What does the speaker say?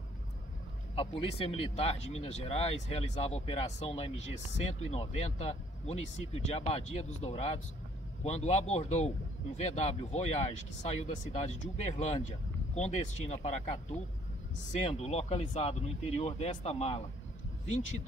A Polícia Militar de Minas Gerais realizava operação na MG 190, município de Abadia dos Dourados, quando abordou um VW Voyage que saiu da cidade de Uberlândia com destino a Paracatu, sendo localizado no interior desta mala 22